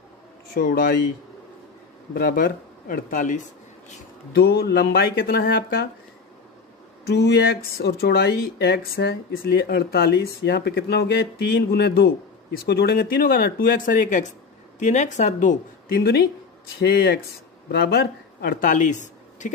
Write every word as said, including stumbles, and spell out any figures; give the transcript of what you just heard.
चौड़ाई बराबर अड़तालीस। दो लंबाई कितना है आपका टू एक्स और चौड़ाई एक्स है, इसलिए अड़तालीस। यहाँ पे कितना हो गया तीन गुने दो, इसको जोड़ेंगे तीन होगा ना, टू एक्स और एक एक्स, तीन एक्स और दो, तीन दूनी छः एक्स बराबर अड़तालीस। ठीक है।